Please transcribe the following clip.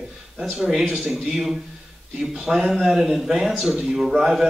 That's very interesting. Do you plan that in advance, or do you arrive at